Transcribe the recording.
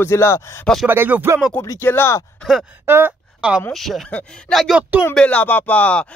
Koze la, paske bagay yo vrèman konplike la. Hein? Ah monchè, nèg yo tonbe la papa.